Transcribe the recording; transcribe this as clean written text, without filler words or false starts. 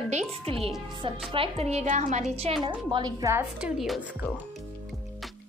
Updates के लिए subscribe करिएगा हमारे चैनल बॉलीग्राड स्टूडियोज़ को।